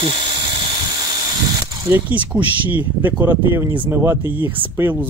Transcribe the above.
Якісь кущі декоративні, змивати їх з пилу.